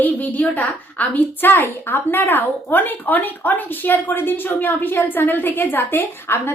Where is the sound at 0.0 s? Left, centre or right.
Left.